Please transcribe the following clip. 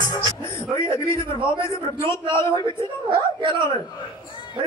भाई अगली जो परफॉर्मेंस है प्रभजोत नाम है भाई बच्चे का, क्या नाम है?